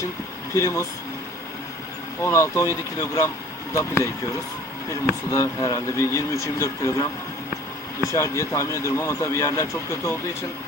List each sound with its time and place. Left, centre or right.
0.5 s speech: left
2.2 s speech: left
8.0 s speech: left